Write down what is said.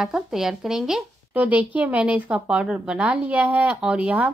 बनाकर तैयार करेंगे। तो देखिए मैंने इसका पाउडर बना लिया है और यहाँ।